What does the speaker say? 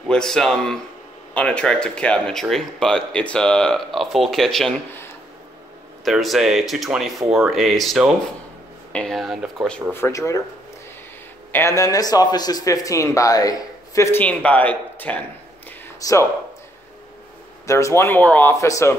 With some unattractive cabinetry, but it's a full kitchen. There's a 224A stove and of course a refrigerator. And then this office is 15 by 10. So there's one more office of